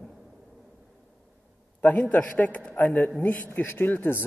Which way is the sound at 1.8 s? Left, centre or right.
Left.